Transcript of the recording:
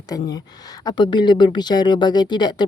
Katanya. Apabila berbicara bagai tidak.